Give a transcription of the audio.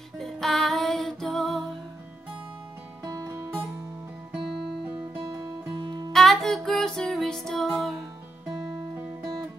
That I adore. At the grocery store.